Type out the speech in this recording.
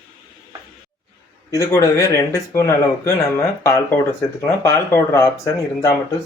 இது கூடவே 2 ஸ்பூன் அளவுக்கு நம்ம பால் பவுடர் சேர்த்துக்கலாம். பால் பவுடர் ஆப்ஷன் இருந்தால் மட்டும்.